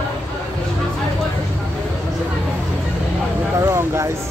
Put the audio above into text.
Look around, guys.